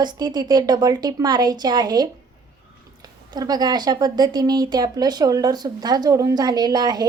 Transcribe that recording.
व्यवस्थित इथे double tip मारायची आहे. तर बघा, अशा पद्धतीने इथे आपलं शोल्डरसुद्धा जोडून झालेलं आहे.